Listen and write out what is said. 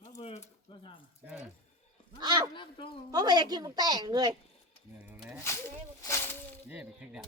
อ้าว เพราะว่าอยากกินหมากแตงเลย นี่แหละ นี่เป็นเครื่องดัง